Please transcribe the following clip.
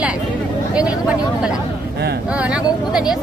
எங்களுக்கு பண்ணி கொடுக்கல. நாங்க உப்பு தண்ணியை.